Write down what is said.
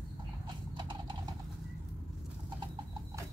(no speech)